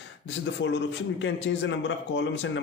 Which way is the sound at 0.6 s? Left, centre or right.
Left.